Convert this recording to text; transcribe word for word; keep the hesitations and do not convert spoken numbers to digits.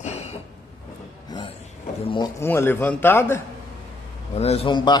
Aí, deu uma, uma levantada. Agora nós vamos baixar.